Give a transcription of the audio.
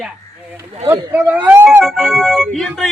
இன்று.